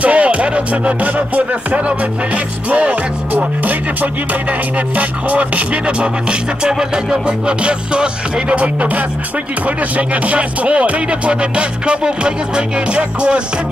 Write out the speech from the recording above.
Pedal to the metal for the settlement to explore. Export. Legion for you made a hate tech horse. Get up over 6 for a layer with the best source. 808 the rest. Make you quit the shake and chessboard. Waiting for the next couple players breaking their course.